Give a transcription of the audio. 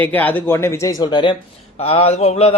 அதுக்கு உடனே விஜய் சொல்றாரு, அது அவ்வளவுதான்.